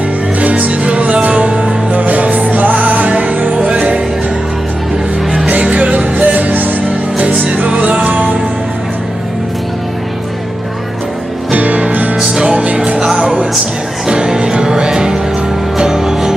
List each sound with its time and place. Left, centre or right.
0.4 s music: right
2.7 s music: right
5.5 s music: right
11.5 s music: right
12.2 s music: right